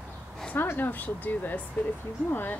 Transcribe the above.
So I don't know if she'll do this, but if you want,